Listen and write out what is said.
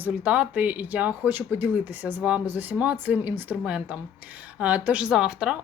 Результати, і я хочу поділитися з вами з усіма цим інструментом. Тож завтра.